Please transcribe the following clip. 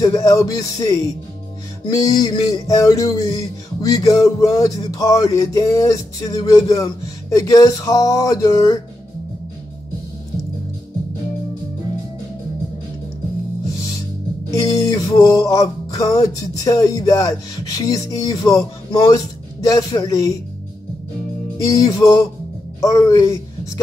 To the LBC. Me, Louie, we gonna run to the party and dance to the rhythm. It gets harder. Evil, I've come to tell you that she's evil, most definitely. Evil, Uri.